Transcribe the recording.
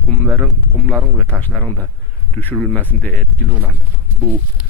Kumların ve taşların da düşürülmesinde etkili olan bu.